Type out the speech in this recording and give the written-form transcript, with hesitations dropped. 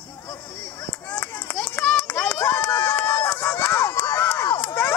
Good job. Nice hustle. Go, go, go, go, go. Come on. Stay.